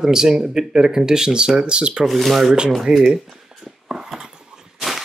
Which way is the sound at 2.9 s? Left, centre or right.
Centre.